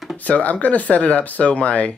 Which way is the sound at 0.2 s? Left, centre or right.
Left.